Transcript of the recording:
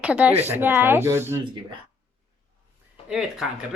Evet arkadaşlar, gördüğünüz gibi. Evet kanka.